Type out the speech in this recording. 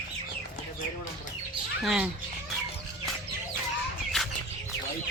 ഏ.